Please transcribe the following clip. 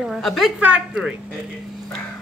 A big factory.